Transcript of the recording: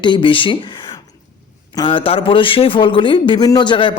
বেশি। তারপরে সেই ফলগুলি বিভিন্ন জায়গায়।